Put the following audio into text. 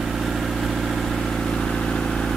(no speech)